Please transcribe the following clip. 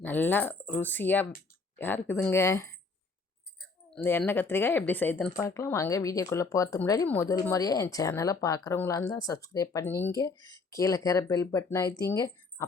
நல்லா ருசியாக இருக்குதுங்க. இந்த எண்ணெய் கத்திரிக்காய் எப்படி செய்யுதுன்னு பார்க்கலாம் வாங்க. வீடியோக்குள்ளே போகிறதுக்கு முன்னாடி முதல் முறையாக என் சேனலை பார்க்குறவங்களா இருந்தால் சப்ஸ்கிரைப் பண்ணிங்க, கீழே இருக்கிற பெல் பட்டன் அழுத்திங்க.